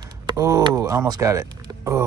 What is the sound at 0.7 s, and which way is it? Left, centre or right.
Speech, right.